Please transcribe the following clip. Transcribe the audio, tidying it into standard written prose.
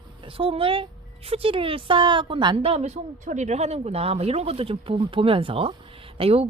솜을 휴지를 싸고 난 다음에 솜 처리를 하는구나. 뭐 이런 것도 좀 보면서. 요.